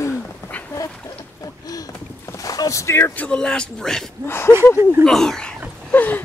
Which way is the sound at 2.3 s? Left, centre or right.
Left.